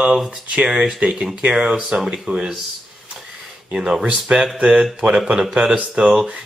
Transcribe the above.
Loved, cherished, taken care of, somebody who is, you know, respected, put up on a pedestal.